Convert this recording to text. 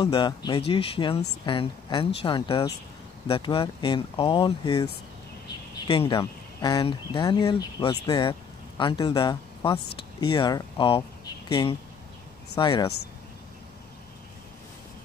The magicians and enchanters that were in all his kingdom. And Daniel was there until the first year of King Cyrus.